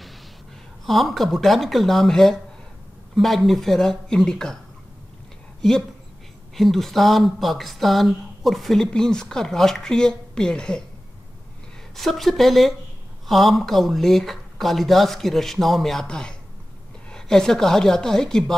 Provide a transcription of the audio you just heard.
आम का बोटैनिकल नाम है मैग्नीफेरा इंडिका। ये हिंदुस्तान, पाकिस्तान और फिलीपींस का राष्ट्रीय पेड़ है। सबसे पहले आम का उल्लेख कालिदास की रचनाओं में आता है। ऐसा कहा जाता है कि।